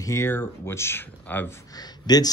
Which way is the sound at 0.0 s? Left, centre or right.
Centre.